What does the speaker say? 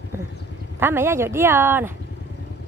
Pab Maiv Yaj yuav diaj os.